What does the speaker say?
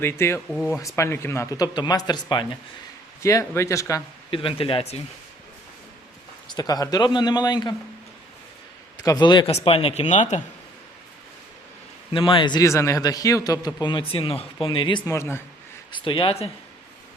Йти у спальню кімнату, тобто мастер-спальня. Є витяжка під вентиляцію. Ось така гардеробна немаленька. Така велика спальня кімната. Немає зрізаних дахів, тобто повноцінно в повний ріст можна стояти.